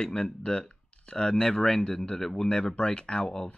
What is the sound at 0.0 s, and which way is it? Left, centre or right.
Speech, left.